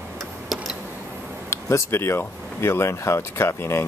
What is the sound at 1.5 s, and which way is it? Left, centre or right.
Speech, left.